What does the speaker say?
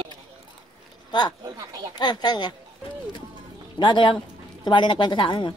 Pa. Eh, saan niya? Gago yan. Sumali nagkwento sa akin.